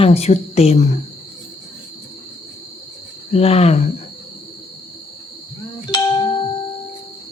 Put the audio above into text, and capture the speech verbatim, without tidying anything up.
างชุดเต็ม ล่าง